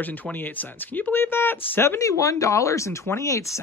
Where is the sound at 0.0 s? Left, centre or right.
Left.